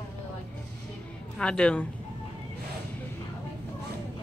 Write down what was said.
I do.